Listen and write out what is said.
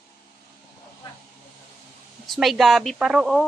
Tapos may gabi pa roon.